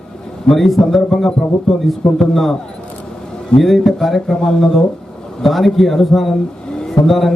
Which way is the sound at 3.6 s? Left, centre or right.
Centre.